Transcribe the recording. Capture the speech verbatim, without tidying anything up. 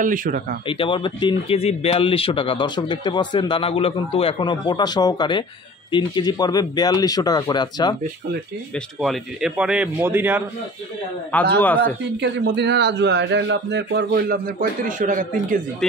বিয়াল্লিশশো টাকা। এইটা পড়বে তিন কেজি বিয়াল্লিশশো টাকা। দর্শক দেখতে পাচ্ছেন দানাগুলো কিন্তু এখনো বোটা সহকারে তিন কেজি পড়বে বিয়াল্লিশশো টাকা করে। আচ্ছা, best quality, best quality. এরপরে মদিনার আজুয়া আছে। তিন কেজি মদিনার আজুয়া, এটা হলো আপনার পড়বে হলো আপনার পঁয়ত্রিশশো টাকা তিন কেজি।